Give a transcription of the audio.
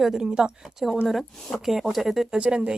드립니다. 제가 오늘은 이렇게 어제 에즈랜드에